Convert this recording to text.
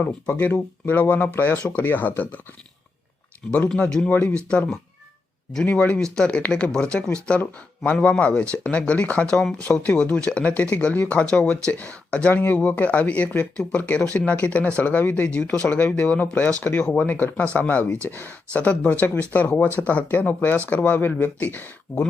પગેરું મેળવવાના પ્રયાસો કર્યા હતા. ભરૂચના જૂનવાડી વિસ્તારમાં જૂનીવાડી વિસ્તાર એટલે કે ભરચક વિસ્તાર માનવામાં આવે છે અને ગલી ખાંચાઓ સૌથી વધુ છે અને તેથી ગલી ખાંચાઓ વચ્ચે અજાણ્યા યુવકે આવી એક વ્યક્તિ ઉપર કેરોસીન નાખી તેને સળગાવી દઈ જીવતો સળગાવી દેવાનો પ્રયાસ કર્યો હોવાની ઘટના સામે આવી છે. સતત ભરચક વિસ્તાર હોવા છતાં હત્યાનો પ્રયાસ કરવા આવેલ વ્યક્તિ ગુનો.